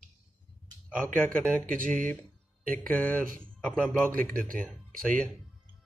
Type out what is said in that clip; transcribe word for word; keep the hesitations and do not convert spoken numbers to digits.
आप क्या करते हैं कि जी एक अपना ब्लॉग लिख देते हैं, सही है।